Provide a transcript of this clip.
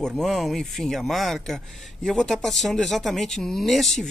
Formão, enfim, a marca. E eu vou estar passando exatamente nesse